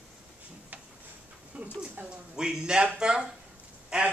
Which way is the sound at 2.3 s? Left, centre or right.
Centre.